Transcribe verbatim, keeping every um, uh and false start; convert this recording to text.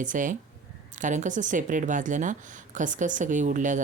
आहे, कारण कसं सेपरेट भाजलं ना खसखस सगळी उडल्या जाते.